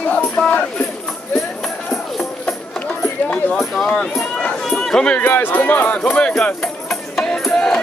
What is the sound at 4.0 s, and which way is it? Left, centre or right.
Run, centre.